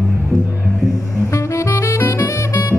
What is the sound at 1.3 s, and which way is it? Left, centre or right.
Saxophone, left.